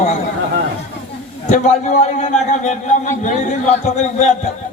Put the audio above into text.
તે બાજુવાળીને નાખા બેટલામાં ભેળી થઈને વાતો કરી, ભાઈ.